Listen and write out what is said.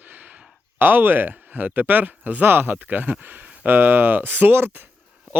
Але тепер загадка. Сорт.